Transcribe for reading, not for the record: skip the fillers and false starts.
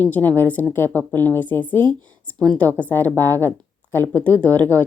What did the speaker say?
వేరుశనగకాయ పప్పులను వేసేసి స్పూన్తో ఒకసారి బాగా కలుపుతూ దోరగా.